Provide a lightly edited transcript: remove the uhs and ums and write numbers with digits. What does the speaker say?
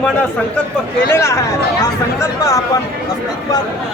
संकल्प केलेला आहे, हा संकल्प आपण अस्तित्वात.